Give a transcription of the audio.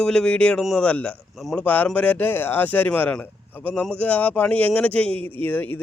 Video ഇടുന്നതല്ല, നമ്മൾ പാരമ്പര്യമായിട്ട് ആശാരിമാരാണ്. അപ്പം നമുക്ക് ആ പണി എങ്ങനെ ചെയ്യും? ഇത്.